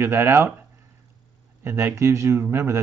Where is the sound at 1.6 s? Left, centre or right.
Right.